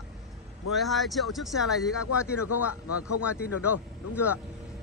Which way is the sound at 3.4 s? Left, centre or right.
Left.